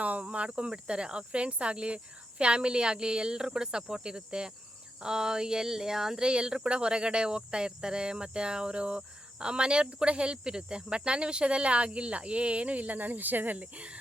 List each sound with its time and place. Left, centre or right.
0.0 s speech: right